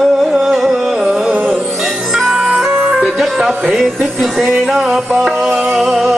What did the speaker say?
ते जट्टा भेद किसे ना पा।